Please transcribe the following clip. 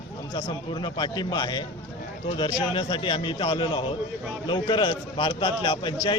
आमचा संपूर्ण पाठिंबा आहे, तो दर्शवण्यासाठी आम्ही इथं आलेलो आहोत. लवकरच भारतातल्या 85.